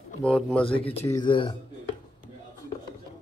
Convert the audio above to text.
बहुत मज़े की चीज़ है।